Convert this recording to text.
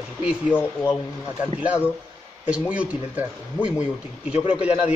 Precipicio o a un acantilado. Es muy útil el tracking, muy muy útil. Y yo creo que ya nadie